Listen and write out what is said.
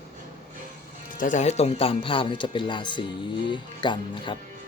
ถ้าจะให้ตรงตามภาพนี่จะเป็นราศีกันนะครับ